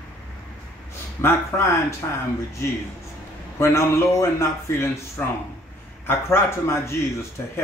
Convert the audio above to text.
My crying time with Jesus. When I'm low and not feeling strong, I cry to my Jesus to help.